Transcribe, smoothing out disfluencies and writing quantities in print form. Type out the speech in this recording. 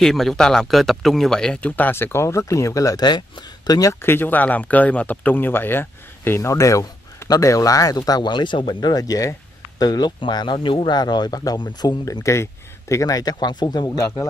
Khi mà chúng ta làm cơi tập trung như vậy, chúng ta sẽ có rất nhiều cái lợi thế. Thứ nhất, khi chúng ta làm cơi mà tập trung như vậy thì nó đều lá, thì chúng ta quản lý sâu bệnh rất là dễ. Từ lúc mà nó nhú ra rồi bắt đầu mình phun định kỳ, thì cái này chắc khoảng phun thêm một đợt nữa.